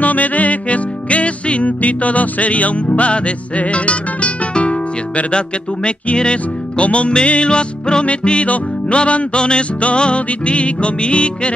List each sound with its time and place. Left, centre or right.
0.0 s music: left